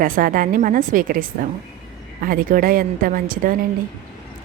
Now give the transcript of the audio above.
ప్రసాదాన్ని మనం స్వీకరిస్తాము. అది కూడా ఎంత మంచిదోనండి.